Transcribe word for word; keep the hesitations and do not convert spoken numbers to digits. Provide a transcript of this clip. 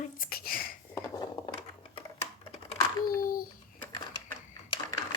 Artık.